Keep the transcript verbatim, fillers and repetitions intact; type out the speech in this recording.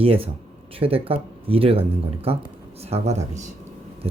이에서 최대값 이를 갖는 거니까 사가 답이지.